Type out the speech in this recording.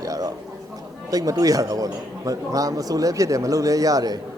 ရတော့သိပ်မတွေ့ရတာပေါ့နော်ငါမဆိုလဲဖြစ်တယ်မလုပ်လဲရတယ်။